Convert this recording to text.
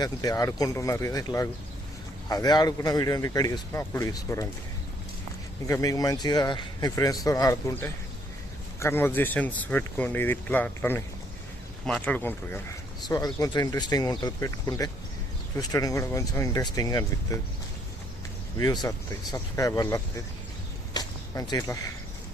అంతే, ఆడుకుంటున్నారు కదా ఎట్లాగో, అదే ఆడుకున్న వీడియోని రికార్డ్ చేసుకుని అప్పుడు చేసుకోరు అంతే. ఇంకా మీకు మంచిగా మీ ఫ్రెండ్స్తో ఆడుతుంటే కన్వర్జేషన్స్ పెట్టుకోండి, ఇది ఇట్లా అట్లని మాట్లాడుకుంటారు కదా. సో అది కొంచెం ఇంట్రెస్టింగ్ ఉంటుంది, పెట్టుకుంటే చూడటానికి కూడా కొంచెం ఇంట్రెస్టింగ్ అనిపిస్తుంది, వ్యూస్ వస్తాయి, సబ్స్క్రైబర్లు వస్తాయి, మంచిగా ఇట్లా.